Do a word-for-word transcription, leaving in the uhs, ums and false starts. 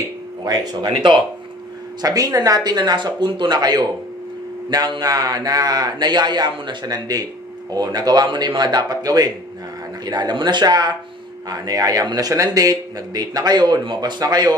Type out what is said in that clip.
Okay, so ganito. Sabihin na natin na nasa punto na kayo ng uh, na nayaya mo na siya ng date. O nagawa mo na yung mga dapat gawin. Na nakilala mo na siya, uh, nayaya mo na siya ng date, nag-date na kayo, lumabas na kayo.